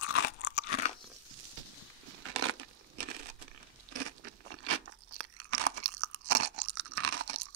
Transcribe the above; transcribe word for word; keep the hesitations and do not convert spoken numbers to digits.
(no speech)